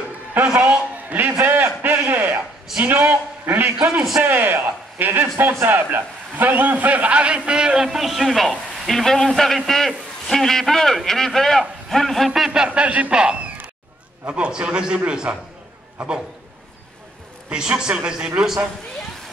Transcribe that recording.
Devant, les verts derrière. Sinon, les commissaires et responsables vont vous faire arrêter au tour suivant. Ils vont vous arrêter si les bleus et les verts, vous ne vous départagez pas. Ah bon, c'est le reste des bleus, ça. Ah bon? T'es sûr que c'est le reste des bleus, ça?